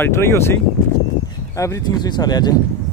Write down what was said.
ٹرائی ہوسی، ایوری تھنگ سی سارے اج۔